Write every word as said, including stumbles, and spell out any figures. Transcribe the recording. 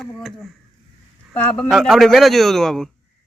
போதும் பாப்பம். அப்படி மேலே ஓதுங்க பாப்போம்.